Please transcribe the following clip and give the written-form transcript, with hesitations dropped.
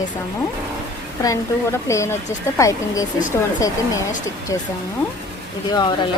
చేసాము. ఫ్రంట్ కూడా ప్లెయిన్ వచ్చేస్తే పైపింగ్ చేసి స్టోన్స్ అయితే మేమే స్టిక్ చేసాము. ఇది ఓవరాల్.